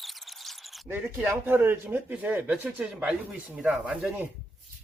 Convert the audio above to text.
네, 이렇게 양파를 지금 햇빛에 며칠째 지금 말리고 있습니다. 완전히.